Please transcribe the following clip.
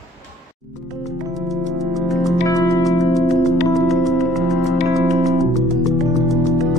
(no speech)